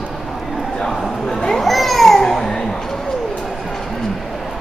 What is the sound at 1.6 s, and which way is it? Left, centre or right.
Babbling, centre.